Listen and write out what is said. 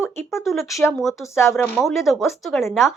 20,30,000 ಮೌಲ್ಯದ ವಸ್ತುಗಳನ್ನ.